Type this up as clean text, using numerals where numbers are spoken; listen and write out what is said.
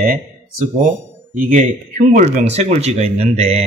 쓰고 이게 흉골병 쇄골지가 있는데.